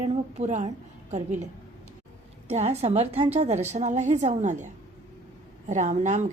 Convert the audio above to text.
व पुराण करविले. त्या समर्थांच्या दर्शनालाही जाऊन आल्या. रामनाम.